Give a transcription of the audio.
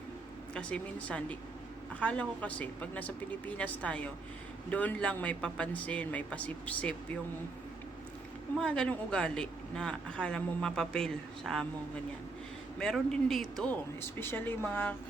Kasi minsan, akala ko kasi pag nasa Pilipinas tayo, doon lang may papansin, may pasipsip, yung mga ganong ugali na akala mo mapapel sa amo, ganyan. Meron din dito, especially mga